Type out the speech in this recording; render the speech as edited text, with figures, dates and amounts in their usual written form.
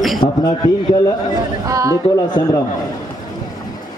अपना टीम के निकोलस हेम्ब्रम।